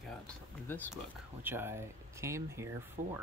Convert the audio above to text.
Got this book, which I came here for.